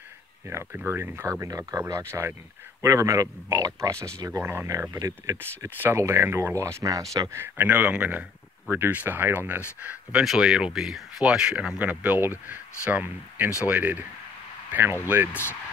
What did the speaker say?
you know, converting carbon to carbon dioxide and whatever metabolic processes are going on there, but it's settled and or lost mass. So I know I'm going to reduce the height on this. Eventually it'll be flush, and I'm going to build some insulated panel lids.